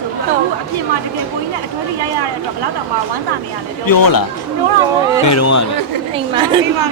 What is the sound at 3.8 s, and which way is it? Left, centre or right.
Speech, left.